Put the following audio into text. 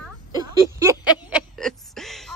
Yes.